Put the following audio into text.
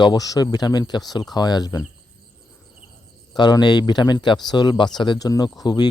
অবশ্যই vitamin capsule খাওয়ায় আসবেন, কারণ এই ভিটামিন ক্যাপসুল বাচ্চাদের জন্য খুবই